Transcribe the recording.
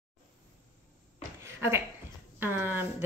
Okay.